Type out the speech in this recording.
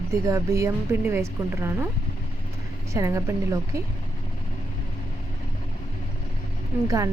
కొద్దిగా బియ్యం పిండి వేసుకుంటున్నాను శనగపిండిలోకి. ఇంకా.